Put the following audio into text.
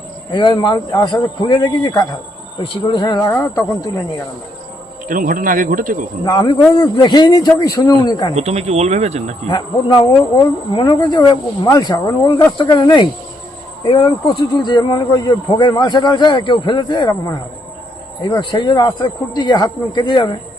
এইবার মাল আস্তে আস্তে খুলে দেখি যে কাঁঠাল ওই শিকড়ের সঙ্গে লাগানো, তখন তুলে নিয়ে গেলাম। এরকম ঘটনা আগে ঘটেছে কখনো? না, আমি কোনোদিন দেখেই নি চোখে, শুনেও নি কানে। প্রথমে কি ওল ভেবেছেন নাকি? হ্যাঁ, না, ও মনে করছে ও মালসা, ওল গাছ তো কেন নেই। এইবার আমি কচু তুলছি, মনে করি যে ভোগের মালসা টালসা কেউ ফেলেছে এরকম মনে হবে। এইবার সেই জন্য আস্তে খুঁড়তে গিয়ে হাত মুখ কেটে যাবে।